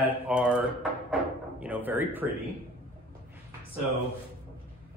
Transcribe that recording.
Are, you know, very pretty. So.